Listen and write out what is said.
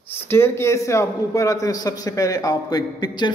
Staircase से आप ऊपर आते हैं, सबसे पहले आपको एक पिक्चर।